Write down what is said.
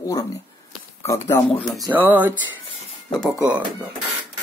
Уровне. Когда можно взять, да пока, да.